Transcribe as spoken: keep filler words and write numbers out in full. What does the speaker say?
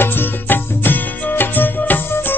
(no speech)